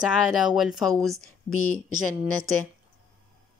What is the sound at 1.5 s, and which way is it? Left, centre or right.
Speech, left.